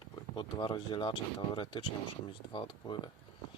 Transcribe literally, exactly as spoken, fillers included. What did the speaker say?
Bo dwa rozdzielacze teoretycznie muszą mieć dwa odpływy.